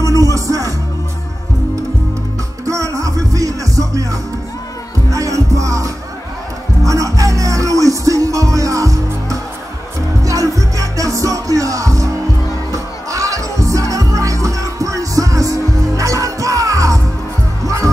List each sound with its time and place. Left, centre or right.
0.0 s music: right
2.6 s music: right